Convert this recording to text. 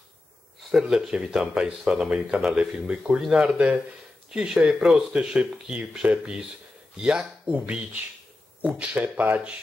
Serdecznie witam Państwa na moim kanale Filmy Kulinarne. Dzisiaj prosty, szybki przepis, jak ubić, utrzepać.